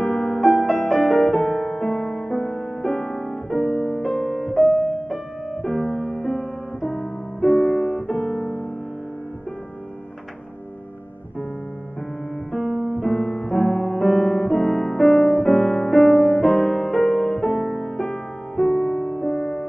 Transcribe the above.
(no speech)